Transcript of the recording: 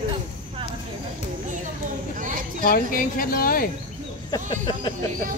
ถอดกางเกงเช็ดเลย